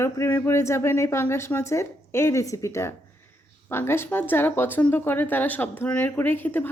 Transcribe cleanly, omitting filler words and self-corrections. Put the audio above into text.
প্রেমে পড়ে যাবেন এই পাঙ্গাস মাছের এই রেসিপিটা। পাঙ্গাস মাছ যারা পছন্দ করে তারা সব ধরনের করেই খেতে।